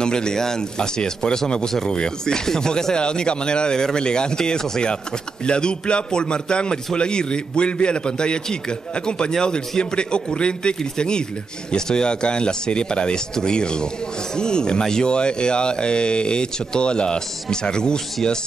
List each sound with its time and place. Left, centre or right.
0.0 s speech: centre